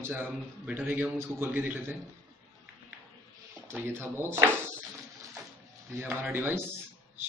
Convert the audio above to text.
हम बेटर है कि हम इसको खोल के देख लेते हैं। तो ये था बॉक्स, ये हमारा डिवाइस।